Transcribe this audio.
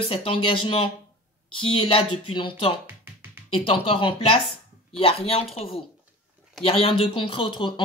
Cet engagement qui est là depuis longtemps est encore en place. Il n'y a rien entre vous. Il n'y a rien de concret